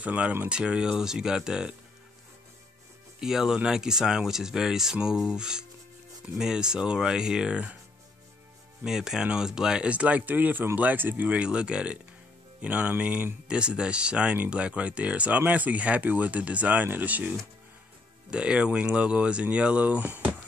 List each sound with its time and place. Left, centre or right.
0.0 s speech: centre
3.2 s speech: centre
8.8 s speech: centre
18.3 s speech: centre